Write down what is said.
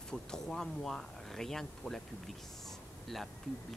Faut 3 mois rien que pour la